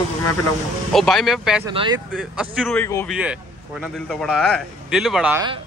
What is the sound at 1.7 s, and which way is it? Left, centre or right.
Speech, centre.